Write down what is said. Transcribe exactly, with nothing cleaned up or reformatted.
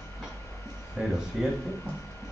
cero siete.